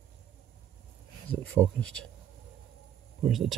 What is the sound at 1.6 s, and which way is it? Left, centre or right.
Speech, centre.